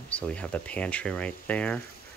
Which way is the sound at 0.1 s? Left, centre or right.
Centre.